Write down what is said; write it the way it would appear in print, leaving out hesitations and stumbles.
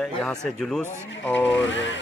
यहाँ से जुलूस और।